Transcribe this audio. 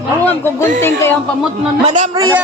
Awan ko gunting kayo ang pamutno na. Madam Ria.